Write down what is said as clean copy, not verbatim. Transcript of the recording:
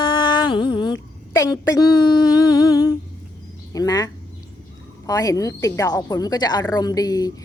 ง เต่งตึง เห็นไหม พอเห็นติดดอกออกผลมันก็จะอารมณ์ดี